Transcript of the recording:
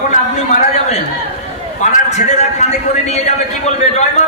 আপনি মারা যাবেন, পাড়ার ছেলেরা কাঁধে করে নিয়ে যাবে, কি বলবে? জয় মা।